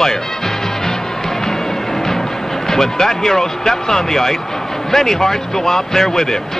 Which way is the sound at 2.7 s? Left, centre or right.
Centre.